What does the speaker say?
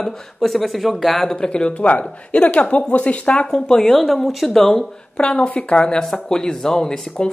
Você vai ser jogado para aquele outro lado. E daqui a pouco você está acompanhando a multidão para não ficar nessa colisão, nesse